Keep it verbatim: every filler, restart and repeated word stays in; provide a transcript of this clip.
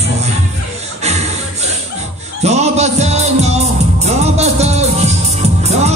Sont pas seuls, non, sont pas seuls.